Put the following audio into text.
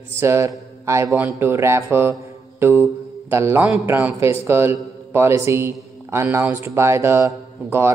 Sir, I want to refer to the long-term fiscal policy announced by the government.